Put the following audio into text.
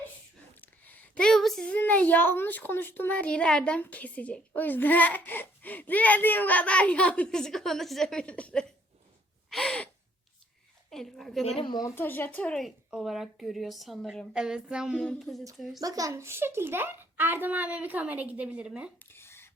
Tabii bu sizinle yanlış konuştuğum her yeri Erdem kesecek. O yüzden dilediğim kadar yanlış konuşabilirim. Elif arkadaşlar. Beni montajatör olarak görüyor sanırım. Evet, sen montajatörsün. Bakın şu şekilde Erdem abi bir kamera gidebilir mi?